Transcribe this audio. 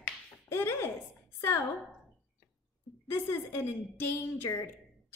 It is. So this is an endangered.